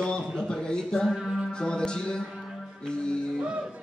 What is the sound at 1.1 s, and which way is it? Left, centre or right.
Music, centre.